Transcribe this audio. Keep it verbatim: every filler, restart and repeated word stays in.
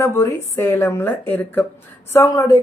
புரி சேலமில் இருக்குது. ஸோ அவங்களுடைய.